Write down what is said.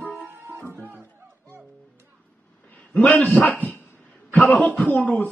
Mbwenu shi hati kabaho okuhunduuza.